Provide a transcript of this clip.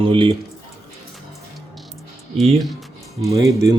нулі. І Made in.